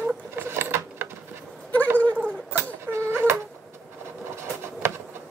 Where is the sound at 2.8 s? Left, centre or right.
Right.